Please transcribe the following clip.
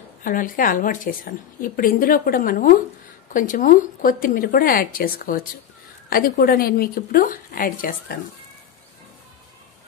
వాళ్ళకి అలవాటు చేశాను. ఇప్పుడు ఇందులో కూడా మనము కొంచెము కొత్తిమీర కూడా యాడ్ చేసుకోవచ్చు. అది కూడా నేను మీకు ఇప్పుడు యాడ్ చేస్తాను.